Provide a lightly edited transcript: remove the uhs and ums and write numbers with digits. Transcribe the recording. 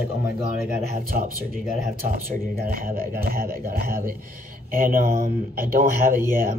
Like, oh my God, I gotta have top surgery, I gotta have top surgery, I gotta have it, I gotta have it, I gotta have it. And I don't have it yet.